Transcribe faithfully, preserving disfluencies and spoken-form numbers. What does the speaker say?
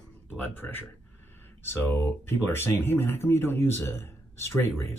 Blood pressure. So people are saying, hey man, how come you don't use a straight razor?